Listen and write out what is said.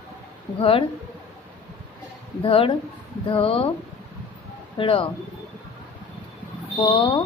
घड़, धड़, ध, ड़, फ।